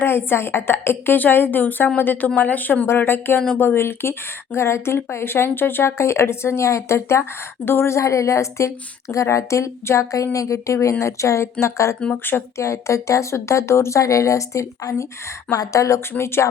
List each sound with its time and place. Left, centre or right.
0.0 s speech: left
2.8 s speech: left
11.9 s speech: centre
12.5 s speech: left
15.5 s speech: left
16.1 s speech: left